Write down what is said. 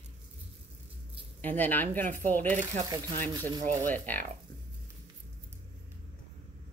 And then I'm going to fold it a couple times and roll it out.